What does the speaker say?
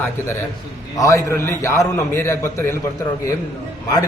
ಹಾಕಿದ್ದಾರೆ. ಇದರಲ್ಲಿ ಯಾರು ನಮ್ಮ ಏರಿಯಾಗೆ ಬರ್ತಾರೆ, ಎಲ್ಲಿ ಬರ್ತಾರೆ, ಅವ್ರಿಗೆ ಏನು ಮಾಡಿ.